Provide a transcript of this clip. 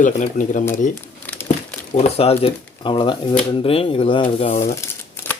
இதில் கனெக்ட் பண்ணிக்கிற மாதிரி ஒரு சார்ஜர், அவ்வளோதான். இந்த ரெண்டையும் இதில் தான் இருக்குது, அவ்வளோதான்.